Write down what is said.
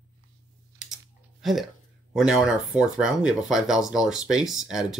Hi there. We're now in our fourth round. We have a $5,000 space added to